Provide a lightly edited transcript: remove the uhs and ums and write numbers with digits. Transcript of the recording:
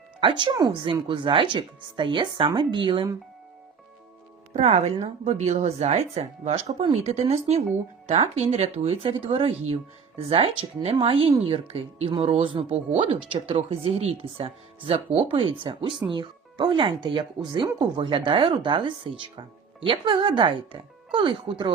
А чому взимку зайчик стає саме білим? Правильно, бо білого зайця важко помітити на снігу, так він рятується від ворогів. Зайчик не має нірки і в морозну погоду, щоб трохи зігрітися, закопується у сніг. Погляньте, як узимку виглядає руда лисичка. Як ви гадаєте, коли хутро